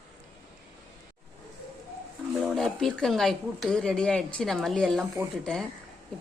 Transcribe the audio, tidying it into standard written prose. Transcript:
நம்மளோட பீர்க்கங்காய் கூட்டு ரெடி ஆகிடுச்சு. நான் மல்லி எல்லாம் போட்டுட்டேன்.